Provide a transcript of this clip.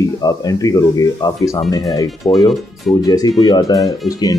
आप एंट्री करोगे, आपके सामने है एक फोयर। तो जैसे ही कोई आता है उसकी।